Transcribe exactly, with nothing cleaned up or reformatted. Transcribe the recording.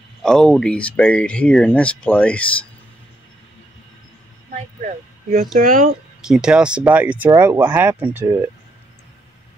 Oldie's buried here in this place. My throat. Your throat? Can you tell us about your throat? What happened to it?